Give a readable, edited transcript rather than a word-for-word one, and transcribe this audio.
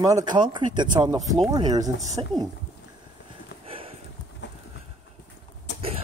Amount of concrete that's on the floor here is insane.